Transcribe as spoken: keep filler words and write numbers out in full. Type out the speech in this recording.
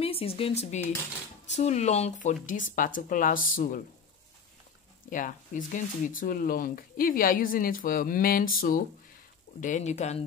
Means it's going to be too long for this particular sole. Yeah, it's going to be too long. If you are using it for a men's sole, then you can.